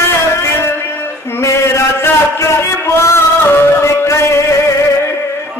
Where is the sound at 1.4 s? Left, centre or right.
Left.